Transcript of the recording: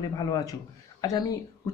ভালো আছো। আজ আমি।